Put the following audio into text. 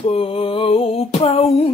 Bow, bow.